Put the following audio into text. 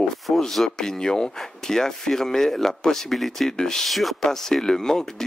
Aux fausses opinions qui affirmaient la possibilité de surpasser le manque.